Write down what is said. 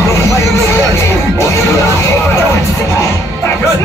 Your fighting spirit. Do not overdo it. Good.